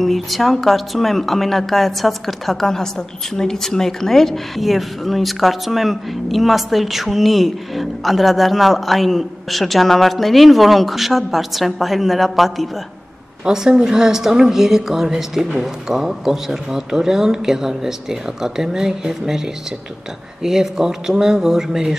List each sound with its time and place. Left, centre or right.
0.0 s speech: centre
13.5 s speech: centre